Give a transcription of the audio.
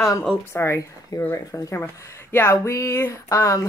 Oh, sorry. You were right in front of the camera. Yeah, we,